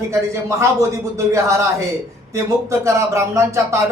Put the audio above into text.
ठिकाणी जे महाबोधी बुद्ध विहार आहे ते मुक्त करा, ब्राह्मणांच्या ताब्यात.